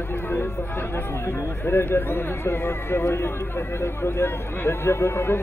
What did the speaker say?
Et là également juste Savoie, équipe nationale Logan, le Diable Tango.